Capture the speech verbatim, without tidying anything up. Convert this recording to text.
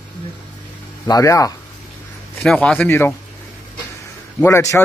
那边啊，吃点花生米喽。我来挑。